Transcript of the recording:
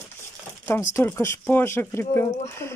Там столько шпажек, ребят.